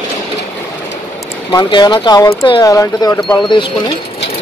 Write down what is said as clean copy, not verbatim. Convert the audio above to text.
మనకి ఏమైనా కావాలితే అలాంటిది ఒకటి బల్ల తీసుకుని.